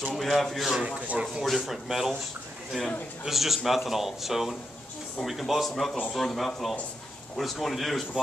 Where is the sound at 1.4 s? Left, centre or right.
Centre.